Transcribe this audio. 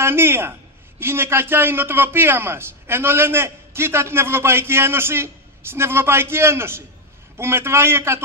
Είναι κακιά η νοοτροπία μας. Ενώ λένε κοίτα την Ευρωπαϊκή Ένωση, στην Ευρωπαϊκή Ένωση που μετράει